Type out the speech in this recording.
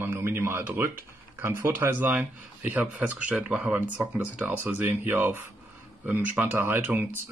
Man nur minimal drückt. Kann Vorteil sein. Ich habe festgestellt, manchmal beim Zocken, dass ich dann aus Versehen hier auf entspannter Haltung